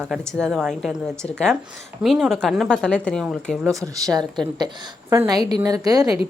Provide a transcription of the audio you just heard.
கிடச்சிது, அதை வாங்கிட்டு வந்து வச்சுருக்கேன். மீனோட கண்ணை பார்த்தாலே தெரியும் உங்களுக்கு எவ்வளோ ஃப்ரெஷ்ஷாக இருக்குன்ட்டு. அப்புறம் நைட் டின்னருக்கு ரெடி.